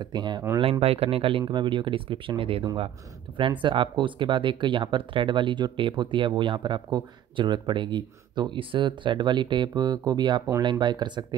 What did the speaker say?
सकते हैं। Online bye करने का लिंक मैं वीडियो के डिस्क्रिप्शन में दे दूंगा। तो फ्रेंड्स, आपको उसके बाद एक यहाँ पर थ्रेड वाली जो टेप होती है वो यहाँ पर आपको ज़रूरत पड़ेगी। तो इस थ्रेड वाली टेप को भी आप ऑनलाइन बाय कर सकते हैं।